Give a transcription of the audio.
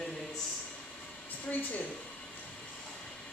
It's 3-2.